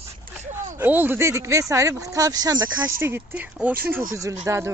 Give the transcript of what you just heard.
Oldu dedik vesaire. Bak tavşan da kaçtı gitti. Orçun çok üzüldü daha doğrusu.